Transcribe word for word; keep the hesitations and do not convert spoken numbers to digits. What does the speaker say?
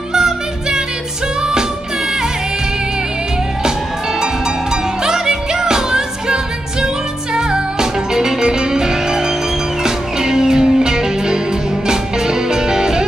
Mom and Daddy told me Buddy Guy was coming to our town.